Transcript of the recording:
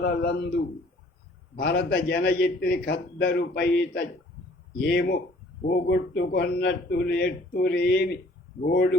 లందు భరత జనయిత్రి ఖద్దరు పైట ఏమో పోగొట్టుకొన్నట్టు లేట్టురేమి గోడు.